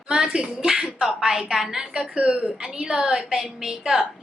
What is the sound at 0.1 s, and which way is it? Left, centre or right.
A woman's voice, centre.